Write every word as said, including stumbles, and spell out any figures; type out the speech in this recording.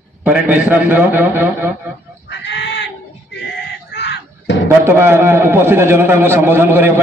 Parade ବିଶ୍ରାମ ଗୃହ। ବର୍ତ୍ତମାନ ଉପସ୍ଥିତ ଜନତାଙ୍କୁ ସମ୍ବୋଧନ କରିବା।